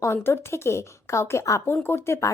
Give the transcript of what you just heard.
অন্তর থেকে কাউকে আপন করতে।